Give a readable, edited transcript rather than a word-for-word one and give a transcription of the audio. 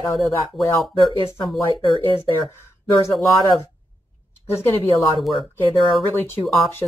Out of that well. There is some light. There is there. There's going to be a lot of work. Okay, there are really two options.